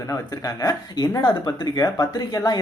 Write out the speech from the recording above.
வச்சிருக்காங்க. என்னடா அது பத்திரிக்கை எல்லாம்.